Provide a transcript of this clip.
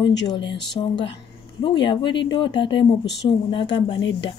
Gonjoola ensonga. Louis aviiriddewo taata we mu busungu n'agamba nedda.